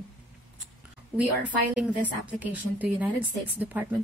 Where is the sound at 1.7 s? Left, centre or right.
Centre.